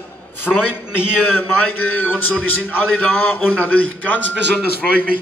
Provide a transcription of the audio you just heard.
Freunden hier, Michael und so, die sind alle da und natürlich ganz besonders freue ich mich.